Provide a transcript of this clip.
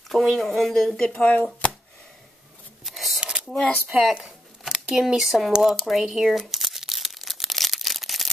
Going on the good pile. So last pack. Give me some luck right here.